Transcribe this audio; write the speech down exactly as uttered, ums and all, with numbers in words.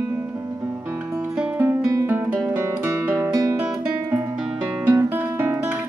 (no speech)